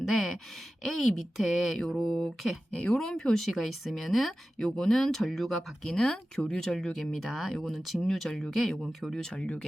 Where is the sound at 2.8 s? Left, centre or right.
Centre.